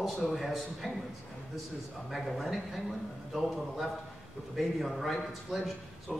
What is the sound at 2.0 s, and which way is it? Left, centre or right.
A man's voice, centre.